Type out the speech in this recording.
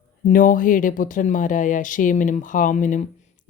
നോഹയുടെ പുത്രന്മാരായ ഷേമിനും ഹാമിനും.